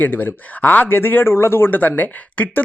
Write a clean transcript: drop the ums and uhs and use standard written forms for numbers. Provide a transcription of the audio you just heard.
വരും. ആ ഗതികേട് ഉള്ളതുകൊണ്ട് തന്നെ കിട്ടുന്ന.